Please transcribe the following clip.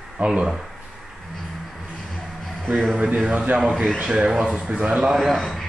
Allora, qui come vedete notiamo che c'è una sospesa nell'aria.